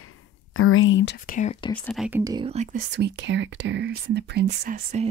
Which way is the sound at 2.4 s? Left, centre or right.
Right.